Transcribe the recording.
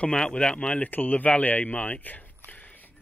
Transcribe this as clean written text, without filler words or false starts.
Come out without my little lavalier mic.